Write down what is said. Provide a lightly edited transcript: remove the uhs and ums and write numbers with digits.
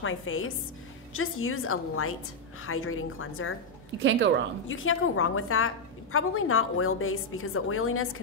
My face, just use a light hydrating cleanser. You can't go wrong. You can't go wrong with that. Probably not oil-based because the oiliness can